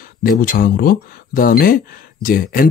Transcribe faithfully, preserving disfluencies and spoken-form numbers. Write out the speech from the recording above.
내부 저항으로. 그 다음에 이제.